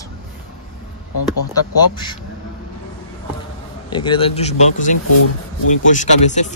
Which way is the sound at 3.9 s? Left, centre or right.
Centre.